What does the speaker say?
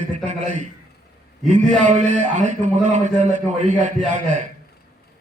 திட்டங்களை இந்தியாவிலே அனைத்து முதலமைச்சர்களுக்கு வழிகாட்டியாக.